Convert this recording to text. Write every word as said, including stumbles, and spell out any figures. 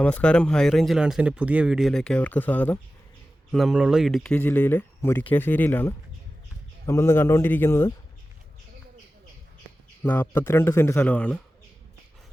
നമസ്കാരം, high range ലാൻഡ്സിന്റെ പുതിയ വീഡിയോയിലേക്ക് ഏവർക്കും സ്വാഗതം. നമ്മളുള്ള ഇടുക്കി ജില്ലയിലെ മുരിക്കാശ്ശേരിയിലാണ്. നമ്മളിന്ന് കണ്ടുകൊണ്ടിരിക്കുന്നത് നാൽപ്പത്തിരണ്ട് സെൻറ്റ് സ്ഥലമാണ്.